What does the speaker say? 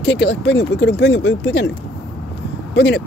Kick it, let's bring it, we're gonna bring it, we're bringing it. Bringing it.